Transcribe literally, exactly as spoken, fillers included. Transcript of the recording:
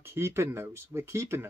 Keeping those. We're keeping them.